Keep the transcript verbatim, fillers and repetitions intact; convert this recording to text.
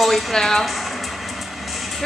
อีกแล้ว